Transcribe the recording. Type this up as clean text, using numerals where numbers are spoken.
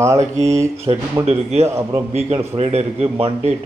நாளைக்கு செட்டில்மெண்ட் இருக்குது, அப்புறம் வீக்கெண்ட் ஃப்ரைடே இருக்குது, மண்டே.